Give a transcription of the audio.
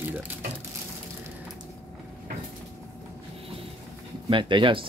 的。没，等一下。